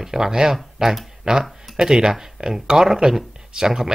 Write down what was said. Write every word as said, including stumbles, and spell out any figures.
Các bạn thấy không? Đây, đó. Thế thì là có rất là sản phẩm.